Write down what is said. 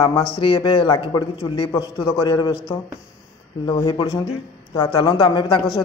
ମାମାଶ୍ରୀ ଏବେ ଲାଗି ପଡ଼ିକି ଚୁଲି ପ୍ରସ୍ତୁତ କରିବାରେ ବ୍ୟସ୍ତ ହୋଇପଡ଼ିଛନ୍ତି। ତ ଚାଲନ୍ତୁ, ଆମେ ବି ତାଙ୍କ ସହିତ।